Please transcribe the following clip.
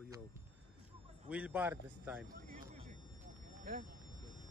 Yo. Wheel bar this time. Yeah.